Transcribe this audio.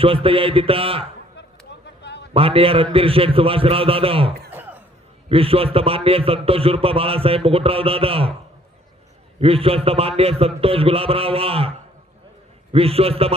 विश्वस्त या तिथं माननीय रणधीर शेठ सुभाषराव जाधव, विश्वस्त माननीय संतोष उर्फ बाळासाहेब मुकुटराव जाधव, विश्वस्त माननीय संतोष गुलाबराव वाघ, विश्वस्त.